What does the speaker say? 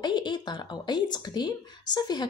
اي إطار او اي تقديم. صافي.